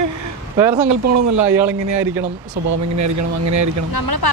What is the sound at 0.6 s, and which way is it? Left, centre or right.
Speech, centre.